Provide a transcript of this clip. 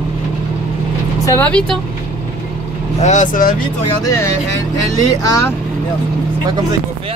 Ça va vite, hein? Ah, ça va vite, regardez, elle est à... Merde, c'est pas comme ça qu'il faut faire.